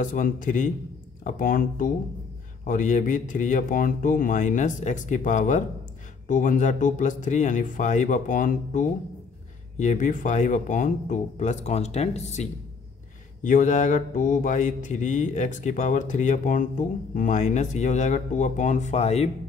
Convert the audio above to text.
1 3 upon 2 और ये भी 3 upon 2 minus x की पावर 2 1 जा 2 प्लस 3 यानी 5 अपॉन 2, ये भी 5 upon 2 plus constant c। ये हो जाएगा 2 by 3 x की power 3 upon 2 minus ये हो जाएगा 2 अपॉन 5।